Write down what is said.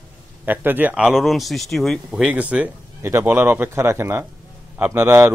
একটা যে আলোড়ন সৃষ্টি হয়ে গেছে এটা বলার অপেক্ষা রাখে না। আপনারা।